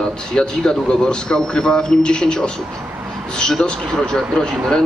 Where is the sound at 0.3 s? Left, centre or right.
Centre.